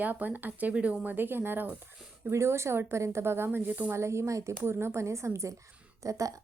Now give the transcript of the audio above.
आपण आजच्या व्हिडिओमध्ये घेणार आहोत. व्हिडिओ शेवटपर्यंत बघा, म्हणजे तुम्हाला ही माहिती पूर्णपणे समजेल. तर आता.